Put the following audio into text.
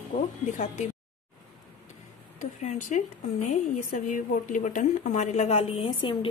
आपको दिखाती हूँ। तो फ्रेंड्स हमने ये सभी पोटली बटन हमारे लगा लिए हैं सेम।